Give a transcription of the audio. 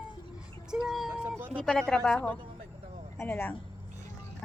Tada! Hindi pala trabaho. Ano lang.